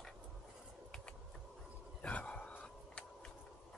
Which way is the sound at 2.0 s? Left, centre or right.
Centre.